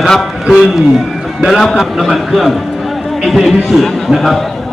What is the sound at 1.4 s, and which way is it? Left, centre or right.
A man's voice, centre.